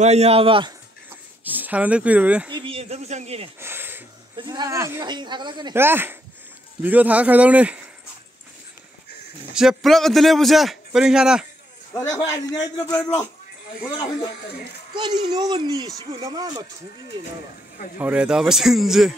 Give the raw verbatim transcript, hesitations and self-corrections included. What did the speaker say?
ꯌꯥꯕ ꯁꯥꯟꯅꯗ ꯀꯨꯏꯔꯕꯅꯦ। ꯑꯦ ꯚꯤꯗꯤꯑꯣ ꯊꯥꯒꯠꯈ꯭ꯔꯗꯧꯅꯦ। ꯁꯦ ꯄꯨꯂꯞ ꯑꯝꯇ ꯂꯦꯞꯄꯨꯁꯦ ꯄꯔꯦꯡ ꯁꯥꯅ। ꯀꯔꯤꯅꯣꯕ ꯅꯤ ꯁꯤꯕꯨ ꯅꯃꯥ ꯃꯊꯨꯕꯤꯅꯦ ꯅꯕ। ꯍꯧꯔꯦ ꯇꯥꯕ ꯁꯤꯟꯁꯦ।